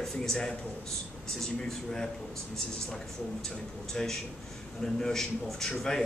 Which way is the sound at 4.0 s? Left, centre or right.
Centre.